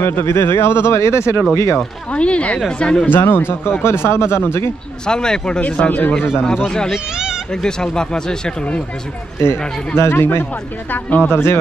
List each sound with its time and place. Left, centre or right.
0.0 s speech: left
2.1 s speech: left
3.1 s speech: left
5.0 s speech: centre
7.6 s speech: centre
9.4 s speech: left
10.9 s speech: left
11.2 s speech: left